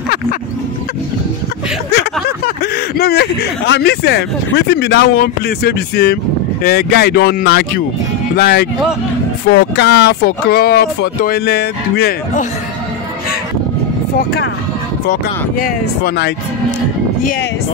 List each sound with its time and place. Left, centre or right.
2.2 s speech: left
15.6 s speech: left